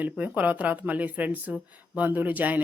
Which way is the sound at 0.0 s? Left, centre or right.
Right.